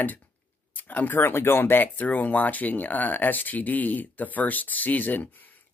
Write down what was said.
I'm currently going back through and watching STD, the first season.